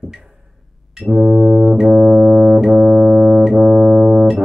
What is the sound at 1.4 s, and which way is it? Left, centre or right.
Brass instrument, centre.